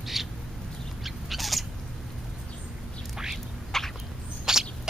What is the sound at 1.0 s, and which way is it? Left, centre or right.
Owl, centre.